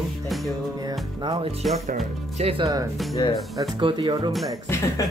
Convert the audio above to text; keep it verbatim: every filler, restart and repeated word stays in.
Thank you. Yeah, now it's your turn. Jason. Yeah. Let's go to your room next.